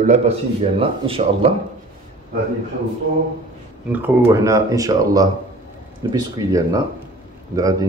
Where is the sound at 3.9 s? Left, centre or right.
Centre.